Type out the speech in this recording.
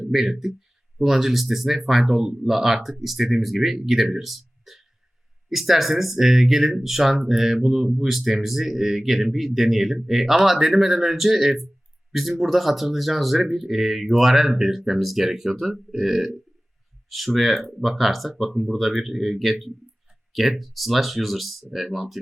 Belirttik. Kullanıcı listesine find all'la artık istediğimiz gibi gidebiliriz. İsterseniz gelin şu an bu isteğimizi gelin bir deneyelim. Ama denemeden önce bizim burada hatırlayacağınız üzere bir URL belirtmemiz gerekiyordu. Şuraya bakarsak bakın burada bir get slash users mantığıyla.